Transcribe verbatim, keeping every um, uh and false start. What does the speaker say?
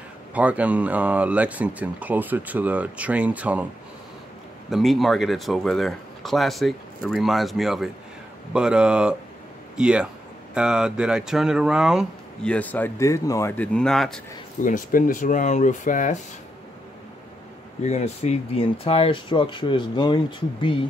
Park in uh, Lexington, closer to the train tunnel. The meat market that's over there. Classic, it reminds me of it. But uh, yeah, uh, did I turn it around? Yes, I did. No, I did not. We're gonna spin this around real fast. You're gonna see the entire structure is going to be